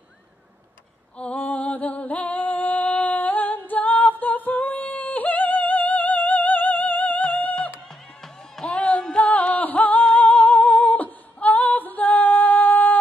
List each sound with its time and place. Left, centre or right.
1.1 s a sound: left
2.1 s singing: left
8.6 s music: left
10.0 s singing: left
10.5 s female singing: left